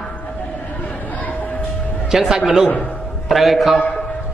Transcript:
ចឹងសាច់មនុស្សត្រូវឲ្យខុស?